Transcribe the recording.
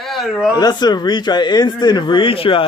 Bro. That's a retry, instant retry.